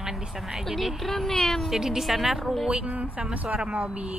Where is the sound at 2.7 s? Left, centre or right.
Right.